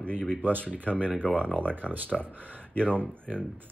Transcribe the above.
You'll be blessed when you come in and go out and all that kind of stuff. You know, and